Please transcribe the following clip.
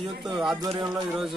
Youth ఆధ్వర్యంలో ఈరోజు.